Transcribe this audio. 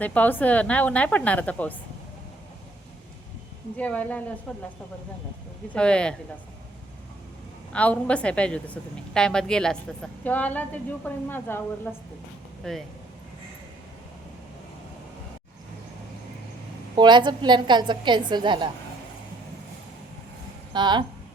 पाऊस नाही नाही पडणार आता पाऊस. जेवायला आल्यावर पडला असता बरं झालं असतं. उगीच होय. दिला असता. आवरून बसायला पाहिजे होतं तसं तुम्ही टायमात गेला असता तसं. तेव्हा आला ते जीवपर्यंत माझं आवरलं असतं. होय. पोळ्याचा प्लॅन कालचा कॅन्सल झाला. हा.